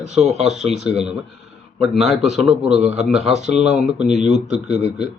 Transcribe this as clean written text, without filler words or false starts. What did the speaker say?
So hostels இதெல்லாம். But நான் இப்போ சொல்ல போகிறது அந்த ஹாஸ்டல்லாம் வந்து கொஞ்சம் யூத்துக்கு இதுக்கு.